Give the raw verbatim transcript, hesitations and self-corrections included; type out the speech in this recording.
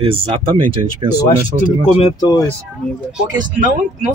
Exatamente, a gente pensou nessa Eu acho que tu alternativa. Comentou isso comigo. Acho. Porque não, não.